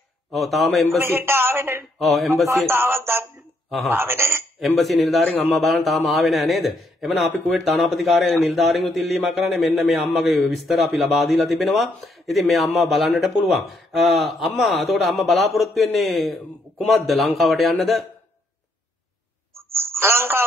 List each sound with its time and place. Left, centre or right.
0.3 s a man's voice: centre
0.9 s a woman's voice: right
2.0 s a man's voice: centre
2.7 s speech: right
4.6 s a man's voice: centre
19.5 s telephone: right